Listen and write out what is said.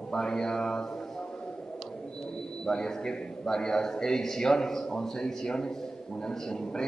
Varias ediciones, 11 ediciones, una edición impresa.